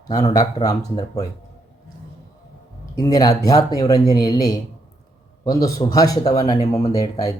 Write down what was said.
ನಾನು ಡಾಕ್ಟರ್ ರಾಮಚಂದ್ರ ಪುರೋಹಿತ್. ಇಂದಿನ ಅಧ್ಯಾತ್ಮ ಯುವರಂಜನೆಯಲ್ಲಿ ಒಂದು ಸುಭಾಷಿತವನ್ನು ನಿಮ್ಮ ಮುಂದೆ ಇಡ್ತಾ ಇದ್ದೇನೆ.